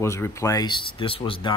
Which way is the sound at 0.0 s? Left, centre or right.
Centre.